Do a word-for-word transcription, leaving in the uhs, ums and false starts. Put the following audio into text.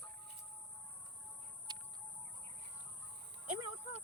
এমনি ওঠো।